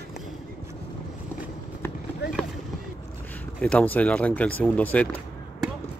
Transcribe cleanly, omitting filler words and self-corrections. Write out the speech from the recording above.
Estamos en el arranque del segundo set.